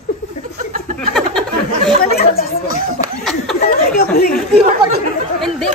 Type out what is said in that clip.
Hindi.